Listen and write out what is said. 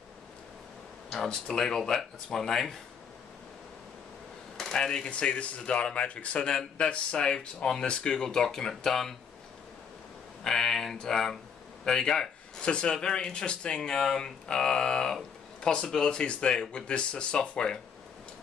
I'll just delete all that, that's my name. And you can see this is a data matrix. So then that's saved on this Google document, done. And there you go. So it's a very interesting possibilities there with this software.